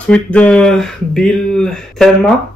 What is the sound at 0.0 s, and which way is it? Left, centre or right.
Speech, centre.